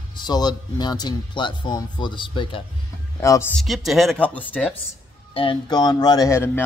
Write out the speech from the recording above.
Solid mounting platform for the speaker. Now, I've skipped ahead a couple of steps and gone right ahead and